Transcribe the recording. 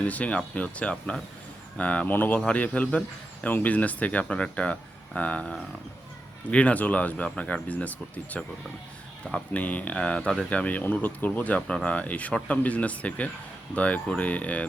Finishing, আপনি হচ্ছে আপনার মনোবল হারিয়ে ফেলবেন এবং বিজনেস থেকে আপনার একটা ঘৃণা চলে আসবে, আপনাকে আর বিজনেস করতে ইচ্ছা করবে না। তো আপনি তাদেরকে আমি অনুরোধ করব যে আপনারা এই short term business থেকে দয়া করে।